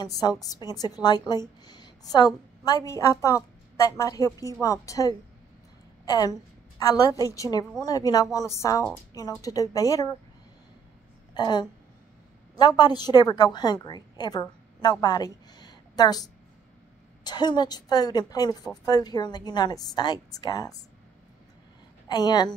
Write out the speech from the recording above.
So expensive lately. So maybe I thought that might help you all too. I love each and every one of you, and I want us all, you know, to do better. Nobody should ever go hungry, ever. Nobody. There's too much food and plentiful food here in the United States, guys. And